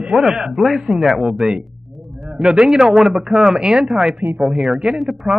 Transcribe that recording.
What a blessing that will be. You know, then you don't want to become anti-people here. Get into